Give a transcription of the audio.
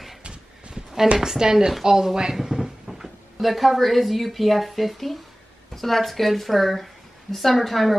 And extend it all the way. The cover is UPF 50, so that's good for the summertime or